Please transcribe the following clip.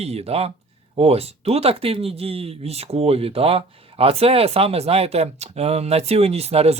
Да? Ось, тут активні дії військові, да? А це саме, знаєте, націленість на результат.